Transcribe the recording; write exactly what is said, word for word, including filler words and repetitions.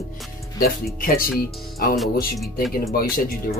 Definitely catchy. I don't know what you be thinking about. You said you